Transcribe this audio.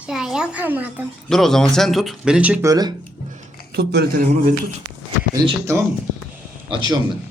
Ya yapamadım. Dur o zaman sen tut. Beni çek böyle. Tut böyle telefonu, beni tut. Beni çek, tamam mı? Açıyorum ben.